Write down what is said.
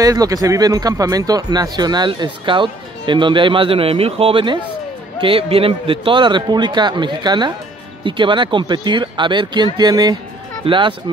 Es lo que se vive en un campamento nacional Scout, en donde hay más de 9000 jóvenes que vienen de toda la República Mexicana y que van a competir a ver quién tiene las